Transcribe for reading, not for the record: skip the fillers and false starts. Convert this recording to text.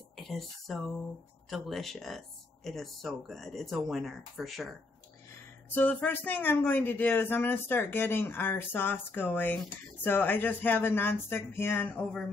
It is so delicious. It is so good. It's a winner for sure. So the first thing I'm going to do is I'm going to start getting our sauce going. So I just have a nonstick pan over.